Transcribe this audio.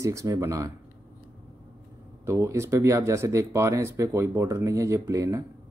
में बना है। तो इस पे भी आप जैसे देख पा रहे हैं, इस पे कोई बॉर्डर नहीं है, ये प्लेन है।